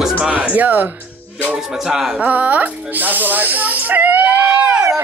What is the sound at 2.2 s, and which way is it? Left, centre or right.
Speech, right.